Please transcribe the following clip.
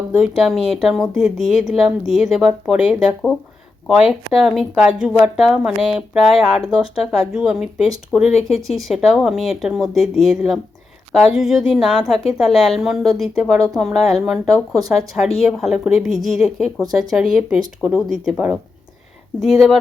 দইটা আমি এটার মধ্যে দিয়ে দিলাম। দিয়ে দেওয়ার পরে দেখো কয়েকটা আমি কাজু বাটা, মানে প্রায় 8-10টা কাজু আমি পেস্ট করে রেখেছি, সেটাও আমি এটার মধ্যে দিয়ে দিলাম। কাজু যদি না থাকে তাহলে অ্যালমন্ডও দিতে পারো তোমরা, অ্যালমন্ডটাও খোসা ছাড়িয়ে ভালো করে ভিজিয়ে রেখে খোসা ছাড়িয়ে পেস্ট করেও দিতে পারো। দিয়ে দেওয়ার।